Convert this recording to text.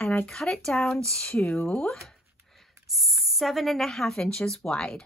And I cut it down to 7.5 inches wide.